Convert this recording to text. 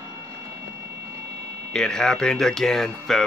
It happened again, folks.